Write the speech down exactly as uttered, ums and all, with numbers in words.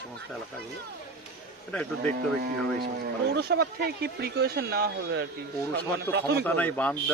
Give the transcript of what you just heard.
সমস্ত এলাকাগুলো, এটা একটু দেখতে হবে কীভাবে এই সমস্ত করা যায়। পৌরসভার থেকে কি প্রিকশন নেওয়া হবে আর কি? মানে পৌরসভার তো ক্ষমতা নাই বাঁধ।